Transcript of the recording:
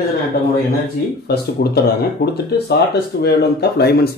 ஆட்டமோட energy first கொடுத்துட்றாங்க. கொடுத்துட்டு shortest wavelength of Lyman.